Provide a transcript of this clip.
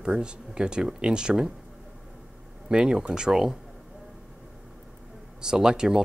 Go to Instrument, Manual Control, select your